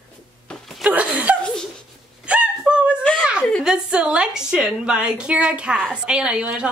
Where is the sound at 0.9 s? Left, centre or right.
Centre.